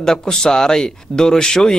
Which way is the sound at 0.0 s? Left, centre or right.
Centre.